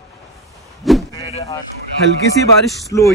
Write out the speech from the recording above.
हल्की सी बारिश स्लो।